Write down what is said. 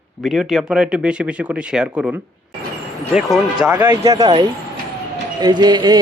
ভিডিওটি আপনারা একটু বেশি বেশি করে শেয়ার করুন। দেখুন জায়গায় জায়গায় এই যে।